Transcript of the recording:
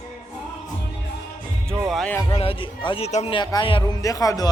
જો અહીંયા આગળ હજી તમને એક અહીંયા રૂમ દેખાડ દો.